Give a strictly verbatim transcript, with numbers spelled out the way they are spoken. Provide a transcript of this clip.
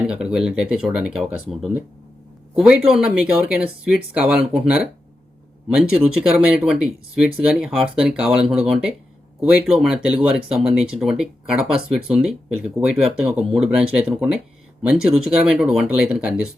అక్కడికి వెళ్ళినట్లయితే చూడడానికి అవకాశం ఉంటుంది. కువైట్లో ఉన్న మీకు ఎవరికైనా స్వీట్స్ కావాలనుకుంటున్నారా? మంచి రుచికరమైనటువంటి స్వీట్స్ కానీ హాట్స్ కానీ కావాలనుకుంటే కువైట్లో మన తెలుగు వారికి సంబంధించినటువంటి కడప స్వీట్స్ ఉంది. వీళ్ళకి కువైట్ వ్యాప్తంగా ఒక మూడు బ్రాంచ్లు అయితే ఉన్నాయి. మంచి రుచికరమైనటువంటి వంటలు అయితే అందిస్తున్నారు.